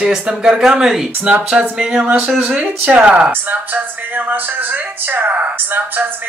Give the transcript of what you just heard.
Jestem Gargamel. Snapchat zmienia nasze życia. Snapchat zmienia nasze życia. Snapchat zmienia.